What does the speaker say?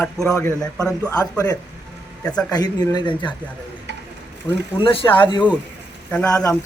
पाठपुरावा केलेला आहे, परंतु आजपर्यंत त्याचा काही निर्णय त्यांच्या हाती आलेला नाही. म्हणून पुनश्च आज येऊन त्यांना आज आमचं.